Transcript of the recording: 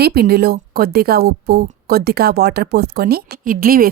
ఈ పిండిలో కొద్దిగా ఉప్పు, కొద్దిగా వాటర్ పోసుకొని ఇడ్లీ.